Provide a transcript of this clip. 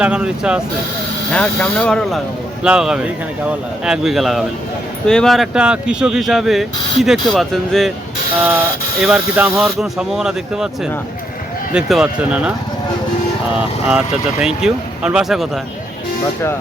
লাগানোর ইচ্ছা আছে? হ্যাঁ, সামনে বারও লাগাবো। লাগাবেন? এইখানে আবার লাগাবো। এক বিঘা লাগাবেন। তো এবার একটা কৃষক হিসাবে কি দেখতে পাচ্ছেন যে এবার কি দাম হওয়ার কোনো সম্ভাবনা দেখতে পাচ্ছেন? না। দেখতে পাচ্ছেন না? না। আচ্ছা আচ্ছা, thank you. আর বাসা কোথায়? বাচ্চা।